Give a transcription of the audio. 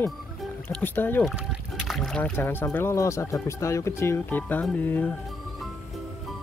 Ada bus Tayo. Nah, jangan sampai lolos, ada bus Tayo kecil, kita ambil.